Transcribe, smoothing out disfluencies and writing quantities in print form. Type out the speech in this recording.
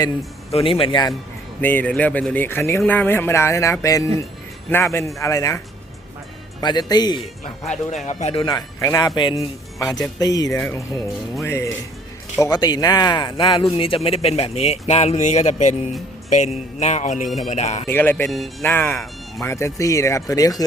เป็นตัวนี้เหมือนกัน นี่เดี๋ยวเลือกเป็นตัวนี้ คันนี้ข้างหน้าไม่ธรรมดาเลยนะ เป็น หน้าเป็นอะไรนะ มาเจตี้มาพาดูหน่อยครับพาดูหน่อย ข้างหน้าเป็นมาเจตี้นะโอ้โห ปกติหน้ารุ่นนี้จะไม่ได้เป็นแบบนี้ หน้ารุ่นนี้ก็จะเป็นหน้า All New ธรรมดา นี่ก็เลยเป็นหน้ามาเจตี้นะครับ ตัวนี้ก็คือ